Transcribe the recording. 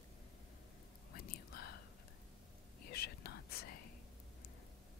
When you love, you should not say,